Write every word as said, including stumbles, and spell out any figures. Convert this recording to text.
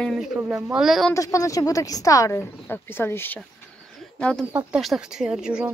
Nie mieć problemu. Ale on też ponoć był taki stary, jak pisaliście. Nawet ten pan też tak stwierdził, że on